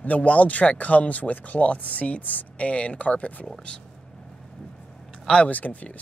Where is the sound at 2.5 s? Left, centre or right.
Left.